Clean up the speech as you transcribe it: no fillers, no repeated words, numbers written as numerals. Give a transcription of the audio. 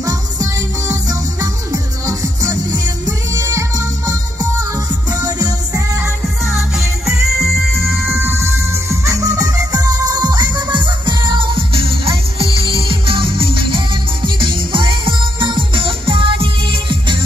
Bao say mưa dòng nắng lửa, vượt hiểm nguy em băng qua, mở đường xe anh ra tiền tuyến. Anh qua bao cái cầu, anh qua bao dốc đèo, đường anh đi mang tình em như tình quê hương nắng bước ta đi.